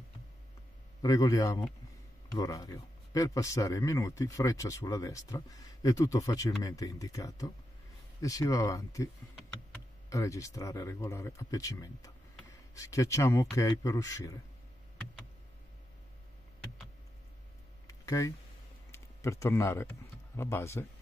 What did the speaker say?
Regoliamo l'orario. Per passare i minuti, freccia sulla destra, è tutto facilmente indicato e si va avanti a registrare e regolare a piacimento. Schiacciamo OK per uscire. Ok? Per tornare alla base.